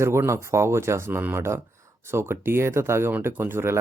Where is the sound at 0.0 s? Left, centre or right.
Right.